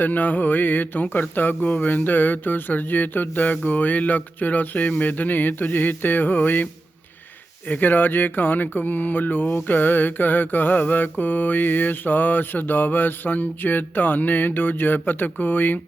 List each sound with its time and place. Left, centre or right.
0.0 s mantra: left
7.7 s mantra: left